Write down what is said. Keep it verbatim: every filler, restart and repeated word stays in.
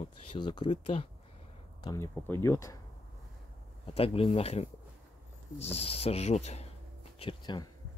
Вот все закрыто, там не попадет. А так, блин, нахрен сожжет чертям.